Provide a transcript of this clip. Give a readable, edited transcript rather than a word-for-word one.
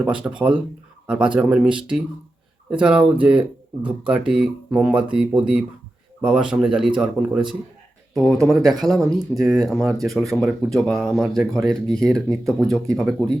5টা ফল আর 5 রকমের মিষ্টি, এছাড়াও যে ধূপকাঠি, মোমবাতি, প্রদীপ বাবার সামনে জ্বালিয়েছি, অর্পণ করেছি। তো তোমাদের দেখালাম আমি যে আমার যে 16 সোমবারের পুজো বা আমার যে ঘরের গৃহের নিত্য পুজো কীভাবে করি।